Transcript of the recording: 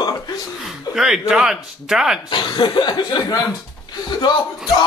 Hey, dance, dance! To the ground. No!